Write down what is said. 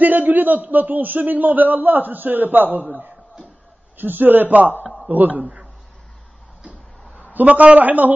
Régulier dans ton cheminement vers Allah, tu ne serais pas revenu. Tu ne serais pas revenu. ثم قال رحمه.